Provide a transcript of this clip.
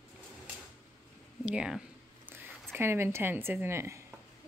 Yeah. It's kind of intense, isn't it?